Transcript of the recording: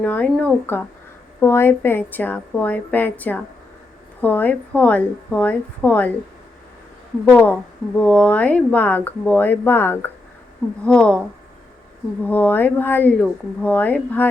নয় নৌকা। পয় পেঁচা, পয় পেঁচা। ফয় ফল, ফয় ফল। ব, বয় বাঘ, বয় বাঘ। ভ, ভয় ভাল্লুক, ভয়।